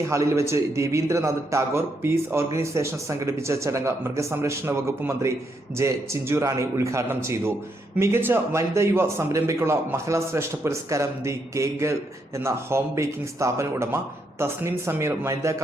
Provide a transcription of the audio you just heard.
ഹാളിൽ വെച്ച് Ravindranath Tagore piece organisation സംഘടിപ്പിച്ച ചടങ്ങ് മൃഗസംരക്ഷണ വകുപ്പ് മന്ത്രി ജെ ചിഞ്ചുറാണി ഉദ്ഘാടനം ചെയ്തു. മികച്ച വനിതാ യുവ സംരംഭയ്ക്കുള്ള മഹിളാ ശ്രേഷ്ഠ പുരസ്കാരം the cake girl എന്ന ഹോം ബേക്കിംഗ് സ്ഥാപന ഉടമ തസ്നീം സമീർ വനിതാ.